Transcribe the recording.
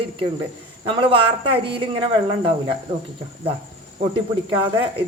ഇരിക്കുന്നുണ്ട്. നമ്മൾ വാർത്ത അരിയിൽ ഇങ്ങനെ വെള്ളം ഉണ്ടാവില്ല. നോക്കിക്കോ, ഇതാ ഒട്ടിപ്പിടിക്കാതെ.